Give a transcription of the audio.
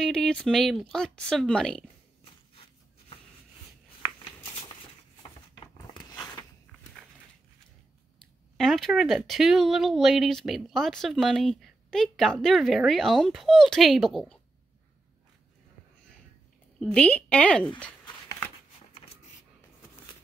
Ladies made lots of money. After the two little ladies made lots of money, they got their very own pool table. The end.